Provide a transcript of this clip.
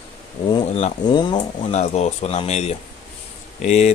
En la 1 o en la 2 o en la media.